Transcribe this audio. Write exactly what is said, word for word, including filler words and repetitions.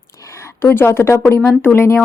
তো যতটা পরিমাণ তুলে নেওয়া।